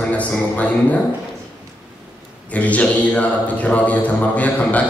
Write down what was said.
النفس المطمئنة ارجعي إلى ربك راضية مرضية. Come back.